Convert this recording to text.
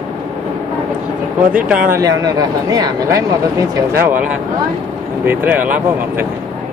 कति टाढा ल्याउने रहेछ नि हामीलाई, म त त्यहीँ छेउछाउ होला, भित्रै होला पो भन्दै थिएँ।